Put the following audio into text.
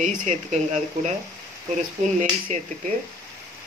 நெய் சேர்த்துக்கோங்க. அது கூட ஒரு ஸ்பூன் நெய் சேர்த்துட்டு.